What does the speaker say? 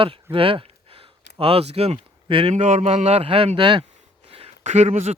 Ve azgın verimli ormanlar hem de kırmızı.